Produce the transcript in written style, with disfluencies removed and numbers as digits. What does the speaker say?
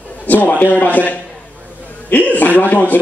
Sɛ ɔba dɛ bɛ sɛ. Easy. Lwaki?